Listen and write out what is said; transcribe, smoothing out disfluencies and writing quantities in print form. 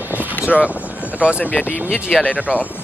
ဆိုတော့တော်တော်အဆင်ပြေ။ဒီမြစ်ကြီးကလည်းတော်တော်